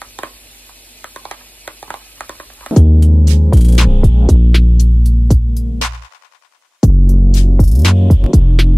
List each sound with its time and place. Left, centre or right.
0.0 s a sound: left
1.0 s music: left
2.7 s music: centre